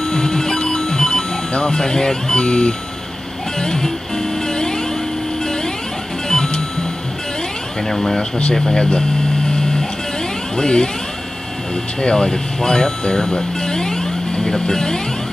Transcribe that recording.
Now if I had the... Okay, never mind. I was going to say if I had the leaf or the tail, I could fly up there, but I can get up there.